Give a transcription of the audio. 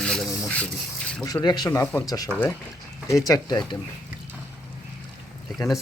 নিলাম মুসুরি, মুসুরি 100 না 50 হবে। এই চারটে আইটেম এখানে।